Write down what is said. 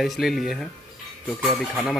इसलिए लिए हैं क्योंकि अभी खाना।